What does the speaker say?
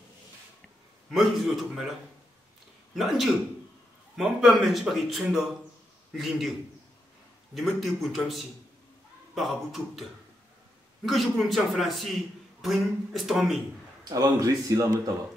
Mə jʉ zɔ cúp mɛlɔ. Naʼ njʉ, mɔ mbə mɛnzhʉ pag yi tswe ndɔ lindʉ. Ndi mə tʉ pu ncɔmsi, pag a bu cúptə. Ŋgə jʉ pu ntsiaŋ Falansi pʉ́n stɔŋ miŋ. A ba ŋgri si la mə taba.